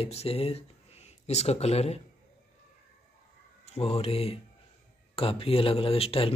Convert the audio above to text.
से है इसका कलर है और ये काफ़ी अलग अलग स्टाइल।